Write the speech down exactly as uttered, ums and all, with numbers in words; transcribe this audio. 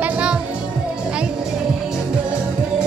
Ano? Ay.